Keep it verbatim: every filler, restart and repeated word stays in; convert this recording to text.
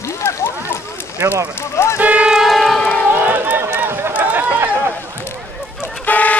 Келага.